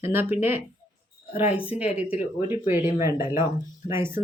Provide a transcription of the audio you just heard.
എന്നാൽ പിന്നെ റൈസിന്റെ കാര്യത്തിൽ ഒരു പേടിയും വേണ്ടല്ലോ. റൈസ്.